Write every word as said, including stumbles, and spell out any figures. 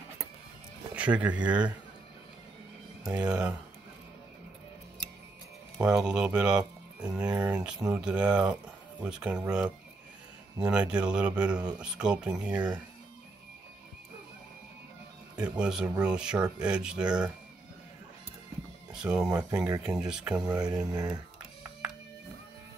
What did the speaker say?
Trigger here. I uh, filed a little bit off in there and smoothed it out. It was kind of rough. And then I did a little bit of sculpting here. It was a real sharp edge there, so my finger can just come right in there.